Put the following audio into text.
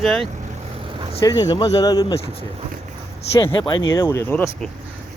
Sevdiğin zaman zarar vermez kimseye. Sen hep aynı yere vuruyorsun orospu.